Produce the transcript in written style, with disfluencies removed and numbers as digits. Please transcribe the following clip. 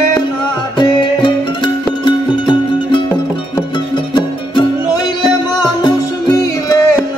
না রে, নইলে মানুষ মিলে।